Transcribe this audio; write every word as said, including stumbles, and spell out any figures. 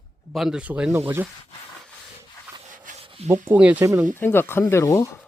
만들 수가 있는 거죠. 목공의 재미는 생각한 대로.